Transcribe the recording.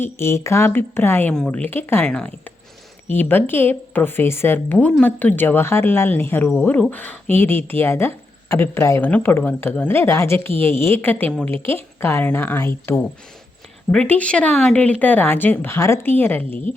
ಏಕಾಭಿಪ್ರಾಯ ಮೂಡಲಿಕ್ಕೆ ಕಾರಣವಾಯಿತು. ಈ ಬಗ್ಗೆ ಪ್ರೊಫೆಸರ್ ಬೂನ್ ಮತ್ತು ಜವಾಹರ್ಲಾಲ್ ನೆಹರು ಅವರು ಈ ರೀತಿಯಾದ ಅಭಿಪ್ರಾಯವನ್ನು ಪಡುವಂಥದ್ದು. ಅಂದರೆ ರಾಜಕೀಯ ಏಕತೆ ಮೂಡಲಿಕ್ಕೆ ಕಾರಣ ಆಯಿತು. ಬ್ರಿಟಿಷರ ಆಡಳಿತ ಭಾರತೀಯರಲ್ಲಿ.